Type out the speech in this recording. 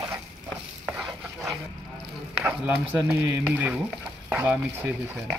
Lumps అన్నీ ఏమీ లేవు, బాగా మిక్స్ చేసేసాను.